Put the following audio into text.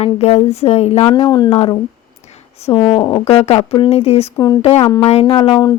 And girls ఇలానే ఉన్నారు. So ఒక కపుల్ని తీసుకుంటే అమ్మాయినా అలా.